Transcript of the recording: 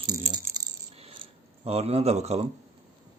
Diye. Ağırlığına da bakalım.